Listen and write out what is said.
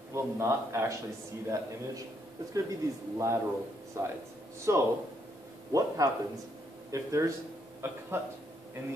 Will not actually see that image. It's going to be these lateral sides. So what happens if there's a cut in the